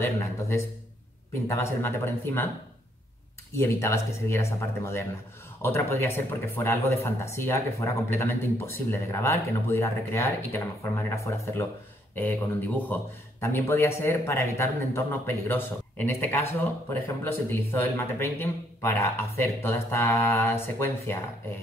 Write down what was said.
Entonces pintabas el mate por encima y evitabas que se viera esa parte moderna. Otra podría ser porque fuera algo de fantasía, que fuera completamente imposible de grabar, que no pudiera recrear y que la mejor manera fuera hacerlo con un dibujo. También podía ser para evitar un entorno peligroso. En este caso, por ejemplo, se utilizó el matte painting para hacer toda esta secuencia.